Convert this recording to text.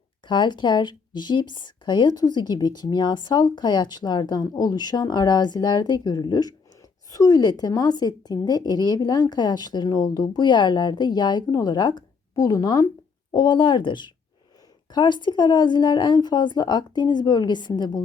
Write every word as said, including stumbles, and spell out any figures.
kalker, jips, kaya tuzu gibi kimyasal kayaçlardan oluşan arazilerde görülür. Su ile temas ettiğinde eriyebilen kayaçların olduğu bu yerlerde yaygın olarak bulunan ovalardır. Karstik araziler en fazla Akdeniz bölgesinde bulunur.